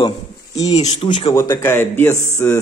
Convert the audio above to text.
И штучка вот такая, без